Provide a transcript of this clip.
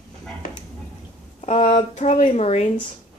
Probably Marines.